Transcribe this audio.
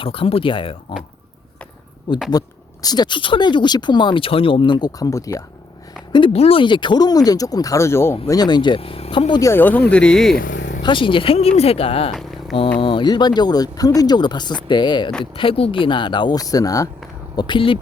바로 캄보디아예요. 뭐 진짜 추천해주고 싶은 마음이 전혀 없는 곳 캄보디아. 근데 물론 이제 결혼 문제는 조금 다르죠. 왜냐면 이제 캄보디아 여성들이 사실 이제 생김새가 일반적으로 평균적으로 봤을 때 태국이나 라오스나 뭐.